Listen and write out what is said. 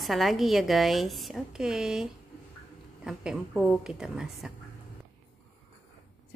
Masak lagi ya guys. Oke. Sampai empuk kita masak.